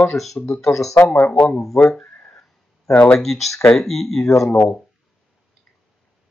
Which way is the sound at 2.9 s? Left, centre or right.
Left.